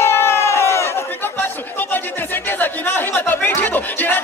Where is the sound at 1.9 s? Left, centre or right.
Left.